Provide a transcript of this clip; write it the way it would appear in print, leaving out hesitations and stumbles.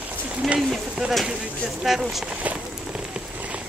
Меня не фотографируйте, старушка.